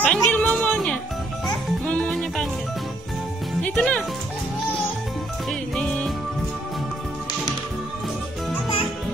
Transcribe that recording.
Panggil momonya. Momonya panggil. Itu nah. Ini.